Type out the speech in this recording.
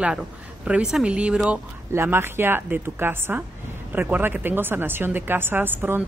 Claro, revisa mi libro La magia de tu casa. Recuerda que tengo sanación de casas pronto.